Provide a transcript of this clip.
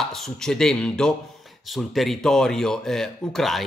Succedendo sul territorio ucraino.